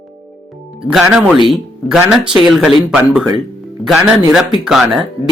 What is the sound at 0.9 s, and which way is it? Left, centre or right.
Speech, centre.